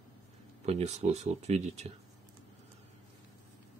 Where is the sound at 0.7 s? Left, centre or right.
Right.